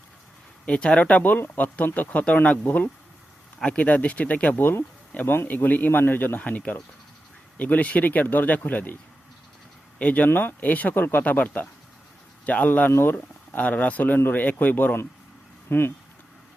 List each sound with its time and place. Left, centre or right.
0.6 s speech: centre
5.2 s speech: left
10.0 s speech: left
10.2 s speech: left
12.9 s speech: left
13.1 s speech: left
15.7 s speech: left